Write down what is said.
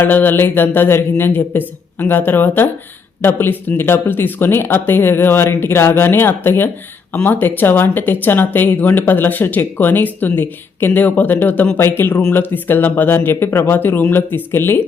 వాళ్ళ వల్ల ఇదంతా జరిగింది అని చెప్పేసి. ఇంకా ఆ తర్వాత డబ్బులు ఇస్తుంది. డబ్బులు తీసుకొని అత్తయ్య వారింటికి రాగానే అత్తయ్య అమ్మ తెచ్చావా అంటే తెచ్చాను అత్తయ్య, ఇదిగోండి 10 లక్షలు చెక్కు అని ఇస్తుంది. కింద ఇవ్వకపోతుంటే ఉత్తమ పైకి వెళ్ళి రూమ్లోకి తీసుకెళ్దాం పదా అని చెప్పి ప్రభావతి రూమ్లోకి తీసుకెళ్ళి.